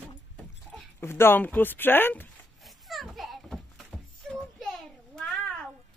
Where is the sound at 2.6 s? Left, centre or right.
Centre.